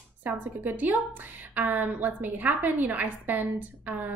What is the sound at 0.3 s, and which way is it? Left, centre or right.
A woman's voice, right.